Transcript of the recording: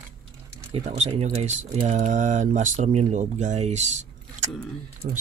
Kita ko sa inyo guys. Ayan, mushroom yung loob guys.